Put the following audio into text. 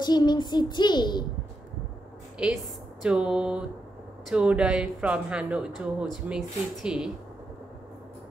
Chi Minh City. It's 2 days from Hanoi to Ho Chi Minh City.